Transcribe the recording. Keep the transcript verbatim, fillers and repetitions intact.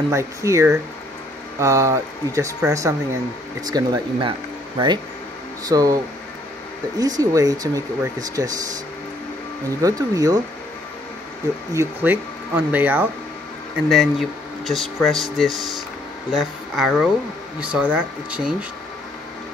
Unlike here, uh, you just press something and it's gonna let you map, right? So the easy way to make it work is just when you go to wheel, you, you click on layout, and then you just press this left arrow. You saw that it changed.